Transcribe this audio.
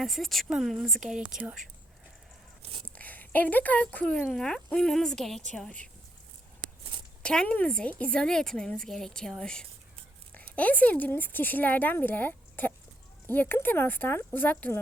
Nedensiz çıkmamamız gerekiyor. Evde kal kuralına uymamız gerekiyor. Kendimizi izole etmemiz gerekiyor. En sevdiğimiz kişilerden bile yakın temastan uzak durmamız.